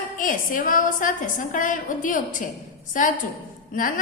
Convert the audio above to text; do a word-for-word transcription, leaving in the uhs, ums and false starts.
એ સેવાઓ સાથે સંકળાયેલ ઉદ્યોગ છે. સાચું. નાના.